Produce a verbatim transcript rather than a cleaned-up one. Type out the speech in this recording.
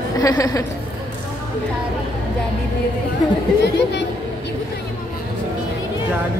Mencari jadi diri. Ibu tanya mamaku sendiri deh. Jadi.